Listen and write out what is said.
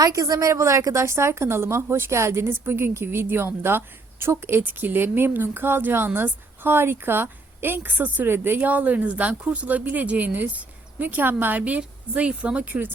Herkese merhabalar arkadaşlar, kanalıma hoş geldiniz. Bugünkü videomda çok etkili, memnun kalacağınız, harika, en kısa sürede yağlarınızdan kurtulabileceğiniz mükemmel bir zayıflama kürü.